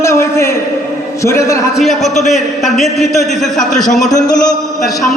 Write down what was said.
হয়েছে স্বৈরাচার হাসিনা পতনের তার নেতৃত্ব দিয়েছে ছাত্র সংগঠনগুলো, তার সামনে।